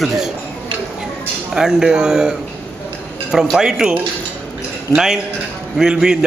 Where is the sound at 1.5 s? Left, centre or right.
Centre.